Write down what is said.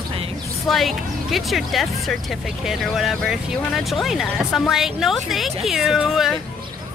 It's like, get your death certificate or whatever if you want to join us. I'm like, no, thank you.